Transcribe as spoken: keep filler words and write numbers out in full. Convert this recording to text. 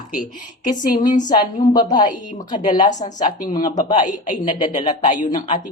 Kasi minsan yung babae, makadalasan sa ating mga babae ay nadadala tayo ng ating